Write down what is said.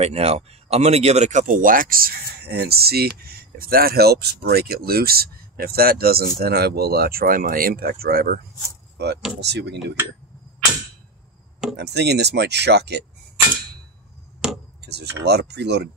Right now, I'm going to give it a couple whacks and see if that helps break it loose. If that doesn't, then I will try my impact driver, but we'll see what we can do here. I'm thinking this might shock it because there's a lot of preloaded.